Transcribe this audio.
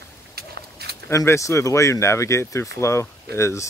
And basically the way you navigate through Flow is